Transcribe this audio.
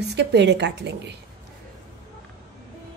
इसके पेड़े काट लेंगे।